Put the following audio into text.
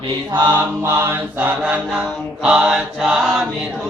Dhammaṃ saraṇaṃ gacchāmi.